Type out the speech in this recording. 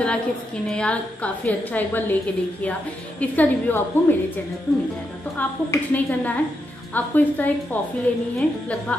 तरह की स्किन है यार, काफ़ी अच्छा, एक बार लेके देखिए आप। इसका रिव्यू आपको मेरे चैनल पर मिल जाएगा। तो आपको कुछ नहीं करना है, आपको इस तरह एक कॉफ़ी लेनी है, लगभग।